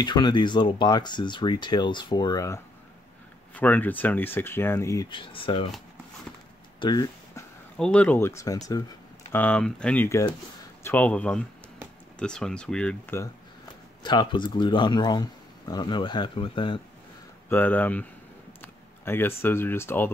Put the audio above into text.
Each one of these little boxes retails for 476 yen each, so they're a little expensive. And you get 12 of them. This one's weird. The top was glued on wrong. I don't know what happened with that. But I guess those are just all the